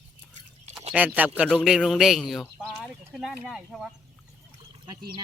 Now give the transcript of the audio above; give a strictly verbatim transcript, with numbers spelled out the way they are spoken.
แล่นตับกระดงเด้งดงเด้งอยู่ ปลานี่ก็ขึ้นน่านง่ายใช่ปะ ปลาจีน